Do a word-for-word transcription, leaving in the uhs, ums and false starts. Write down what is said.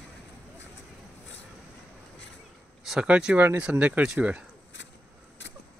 सकाळची वेळ आणि संध्याकाळची वेळ.